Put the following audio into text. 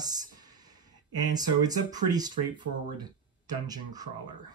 And so it's a pretty straightforward dungeon crawler.